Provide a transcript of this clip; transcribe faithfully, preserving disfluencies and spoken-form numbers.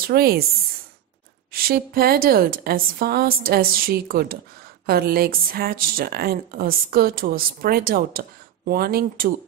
Race. She pedaled as fast as she could. Her legs hatched and her skirt was spread out, warning to